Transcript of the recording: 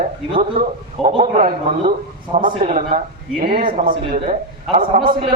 ಇವತ್ತು ಒಬ್ಬೊಬ್ಬರಾಗಿ ಬಂದು ಸಮಸ್ಯೆಗಳನ್ನ, ಏನೇ ಸಮಸ್ಯೆಗಳಿದೆ ಆ ಸಮಸ್ಯೆಗಳನ್ನ.